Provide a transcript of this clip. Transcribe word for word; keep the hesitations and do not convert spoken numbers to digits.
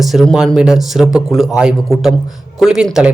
சிறுபான்மையினர் சிறப்பு குழு ஆய்வுக் கூட்டம் குழுவின் தலைவர்.